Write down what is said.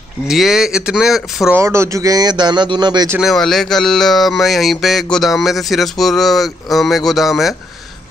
ये इतने फ्रॉड हो चुके हैं ये दाना दूना बेचने वाले। कल मैं यहीं पे एक गोदाम में से, सिरसपुर में गोदाम है,